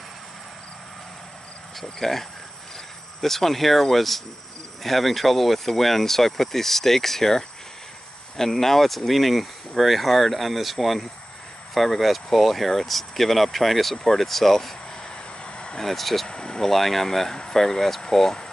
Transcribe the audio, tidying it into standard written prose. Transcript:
It's okay. This one here was having trouble with the wind, so I put these stakes here, and now it's leaning very hard on this one fiberglass pole here. It's given up trying to support itself, and it's just relying on the fiberglass pole.